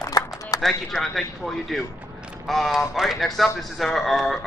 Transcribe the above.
Thank you, John. Thank you for all you do. All right, next up, this is our